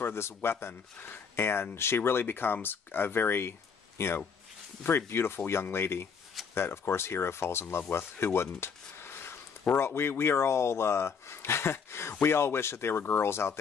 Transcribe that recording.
Sort of this weapon, and she really becomes a very, you know, very beautiful young lady that, of course, Hiro falls in love with. Who wouldn't? We all wish that there were girls out